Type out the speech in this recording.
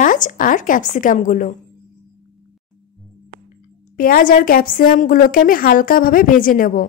পেঁয়াজ আর ক্যাপসিকামগুলো। পেঁয়াজ আর ক্যাপসিকামগুলোকে আমি হালকাভাবে ভেজে নেব।